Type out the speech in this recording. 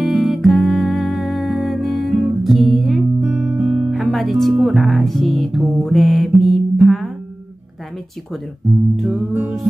가는 길 한마디 치고 라, 시, 도, 레, 미, 파. 그 다음에 G 코드로 두.